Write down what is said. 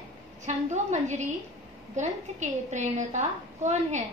छंदो मंजरी ग्रंथ के प्रणेता कौन है?